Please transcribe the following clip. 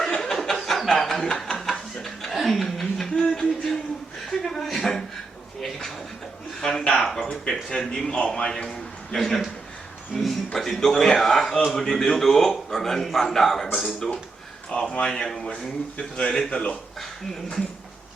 นานนะ โอเคครับ ฟันดาบกับพี่เป็ดเชิญยิ้มออกมายังจะ บดินทร์ดุ๊กเนี่ยเหรอ เออบดินทร์ บดินทร์ดุ๊กตอนนั้นฟันดาบกับบดินทร์ดุ๊ก ออกมาอย่างเหมือนจะเคยเล่นตลก